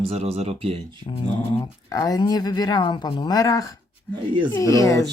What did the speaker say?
005. No, ale nie wybierałam po numerach. No i jest I jest.